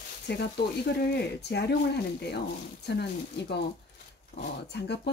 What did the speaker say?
제가 또 이거를 재활용을 하는데요. 저는 이거 장갑.